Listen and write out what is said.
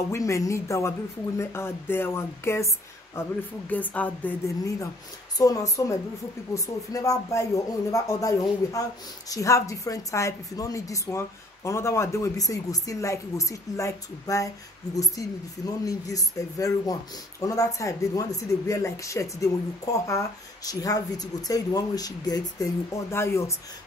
Women need our beautiful women out there, our guests, our beautiful guests out there, they need them. So now, so my beautiful people, so if you never buy your own, you never order your own, we have, she have different type. If you don't need this one, another one they will be say you go still like, you go still like to buy, you go still need. If you don't need this very one, another type, they want to see they wear like shirt. They, when you call her, she have it. You go tell you the one where she gets, then you order yours.